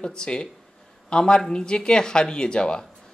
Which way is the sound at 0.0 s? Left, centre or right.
Left.